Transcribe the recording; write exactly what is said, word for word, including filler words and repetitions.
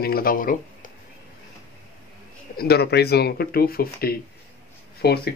தான் வரும். இதோட ப்ரைஸ் உங்களுக்கு two fifty four six.